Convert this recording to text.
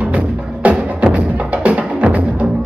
(no speech)